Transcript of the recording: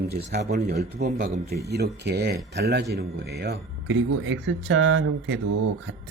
4번은 12번 박음질 이렇게 달라지는 거예요. 그리고 X자 형태도 같은